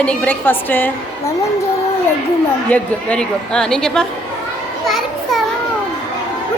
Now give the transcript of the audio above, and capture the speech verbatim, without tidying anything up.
இன்னைக்கு breakfast? Lemon சோறு, egg ma'am. Egg, very good. ஆ, நீங்கப்பா? பருப்பு சாதம்.